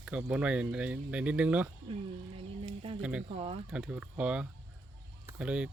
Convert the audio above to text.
ก็บนไว้ในนิดนึงเนาะ อืมในนิดนึงตามที่เพิ่นขอ ตามที่เพิ่นขอ ก็เลย